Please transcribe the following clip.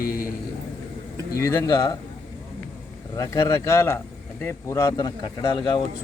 ఈ విధంగా రకరకాల అంటే పురాతన కట్టడాలు కావచ్చు.